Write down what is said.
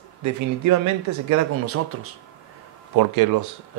Definitivamente se queda con nosotros, porque los